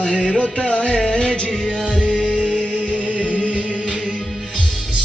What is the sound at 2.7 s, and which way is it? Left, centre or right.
Music, right.